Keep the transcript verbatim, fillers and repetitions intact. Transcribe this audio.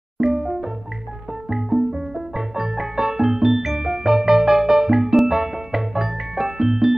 (no speech)